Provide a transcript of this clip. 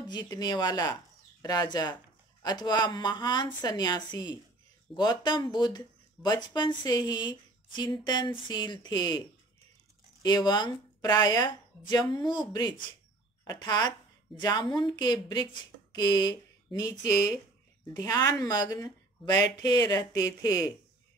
जीतने वाला राजा अथवा महान सन्यासी गौतम बुद्ध बचपन से ही चिंतनशील थे एवं प्रायः जम्मू वृक्ष अर्थात जामुन के वृक्ष के नीचे ध्यानमग्न बैठे रहते थे।